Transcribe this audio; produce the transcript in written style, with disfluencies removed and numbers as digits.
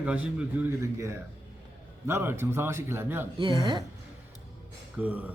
관심을 기울이게 된 게 나라를 정상화시키려면 예. 그.